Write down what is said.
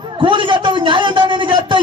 கூலி கேட்டது நியாயம் தானே கேட்ட.